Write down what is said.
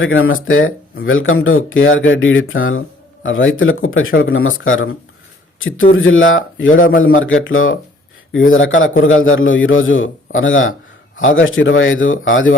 అందరికీ నమస్తే. Welcome to KRK Reddy YouTube channel. రైతులకు ప్రేక్షకులకు నమస్కారం. చిత్తూరు జిల్లా ఏడోమల్లి మార్కెట్లో వివిధ రకాల కూరగాయల ధరలు ఈరోజు అనగా ఆగస్టు 25 ఆదివారం.